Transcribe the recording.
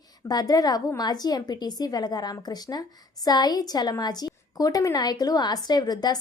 భద్రరావు, మాజీ ఎంపీటీసీ వెలగ రామకృష్ణ, సాయి చలమాజీ, కూటమి నాయకులు, ఆశ్రయ వృద్ధ.